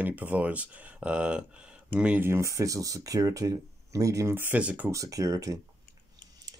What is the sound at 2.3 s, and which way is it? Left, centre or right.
Speech, right.